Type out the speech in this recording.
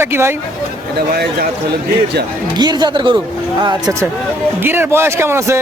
কি ভাই? এটা ভাই জাত হলো গির জাত। গির জাতের গরু। আচ্ছা আচ্ছা, গিরের বয়স কেমন আছে?